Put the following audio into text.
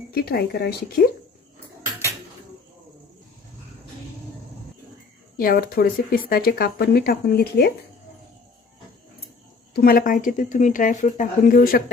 नक्की ट्राय करा अशी खीर. यावर थोडेसे पिस्ताचे काप पण मी टाकून घेतले आहेत. तुम्हाला पाहिजे ते तुम्ही ड्रायफ्रूट टाकून घेऊ शकता.